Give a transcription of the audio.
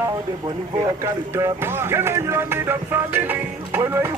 De bon niveau.